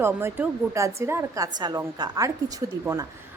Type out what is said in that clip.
Tomato, গোটা জিরা আর কাঁচা লঙ্কা, আর কিছু দিব না।